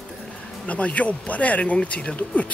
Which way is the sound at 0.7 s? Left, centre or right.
Left.